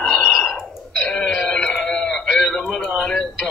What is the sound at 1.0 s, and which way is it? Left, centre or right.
Music, centre.